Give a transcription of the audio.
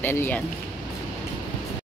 Yan.